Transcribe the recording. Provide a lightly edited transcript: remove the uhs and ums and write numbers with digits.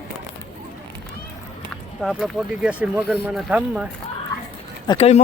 તો આપણે પહોંચી ગયા છીએ મોગલમાના ધામમાં. આ કઈ?